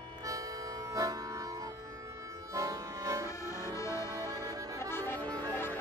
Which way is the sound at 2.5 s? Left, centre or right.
Right.